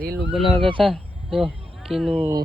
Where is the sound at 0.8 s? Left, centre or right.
Centre.